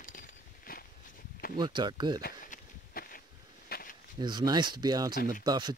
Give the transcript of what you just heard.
It worked out good. It was nice to be out in the buffer.